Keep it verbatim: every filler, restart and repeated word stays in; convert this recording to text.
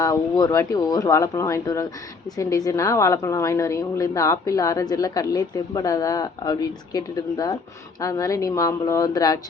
ஒவ்வொரு வாட்டி ஒவ்வொரு வாழைப்பழம் வாங்கிட்டு வருவாங்க. டிசைன் டிசைனாக வாழைப்பழம் வாங்கிட்டு வரீங்க, உங்களுக்கு இந்த ஆப்பிள் ஆரஞ்செல்லாம் கண்ணிலே தென்படாதா அப்படின்னு கேட்டுட்டு இருந்தா. அதனால நீ மாம்பழம், திராட்சை.